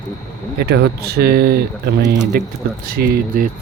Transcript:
এটা হচ্ছে আমি দেখতে পাচ্ছি যে।